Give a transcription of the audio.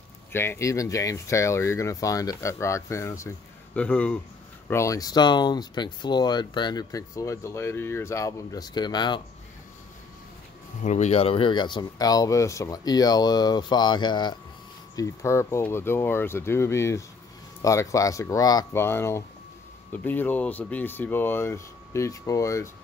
Even James Taylor, you're going to find it at Rock Fantasy. The Who, Rolling Stones, Pink Floyd, brand new Pink Floyd, the later years album just came out. What do we got over here? We got some Elvis, some ELO, Foghat, Deep Purple, The Doors, The Doobies, a lot of classic rock, vinyl, the Beatles, the Beastie Boys, Beach Boys.